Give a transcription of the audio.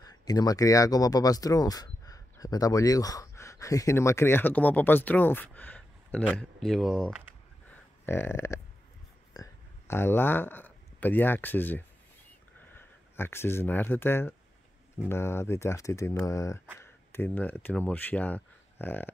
Είναι μακριά ακόμα Παπαστρούμφ. Μετά από λίγο. Είναι μακριά ακόμα Παπαστρούμφ. Ναι, λίγο. Αλλά παιδιά, αξίζει. Αξίζει να έρθετε να δείτε αυτή την ομορφιά.